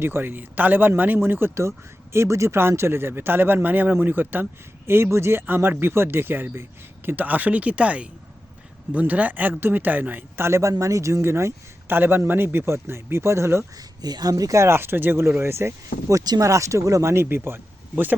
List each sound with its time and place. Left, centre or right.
0.0 s speech: right
13.7 s speech: right